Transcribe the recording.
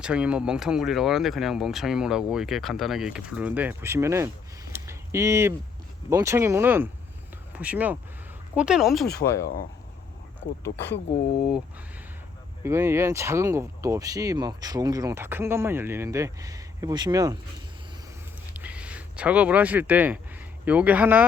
멍청이모 멍텅구리라고 하는데 그냥 멍청이모라고 이렇게 간단하게 이렇게 부르는데, 보시면은 이 멍청이모는 보시면 꽃대는 엄청 좋아요. 꽃도 크고 이건 얘는 작은 것도 없이 막 주렁주렁 다 큰 것만 열리는데, 보시면 작업을 하실 때 요게 하나.